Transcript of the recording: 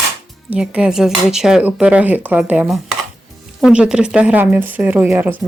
яке зазвичай у пироги кладемо. Отже, 300 грамів сиру я розмазала.